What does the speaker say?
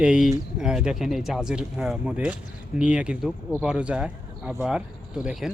এই দেখেন এই জাহাজের মধ্যে নিয়ে কিন্তু ওপারও যায় আবার। তো দেখেন।